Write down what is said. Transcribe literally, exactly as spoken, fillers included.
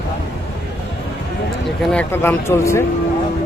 এখানে একটা দাম চলছে।